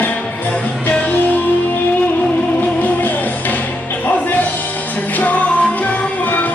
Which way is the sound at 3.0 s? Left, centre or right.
Left.